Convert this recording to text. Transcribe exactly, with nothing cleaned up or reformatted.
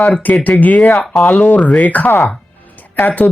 কেটে গিয়ে আলোর রেখা এত।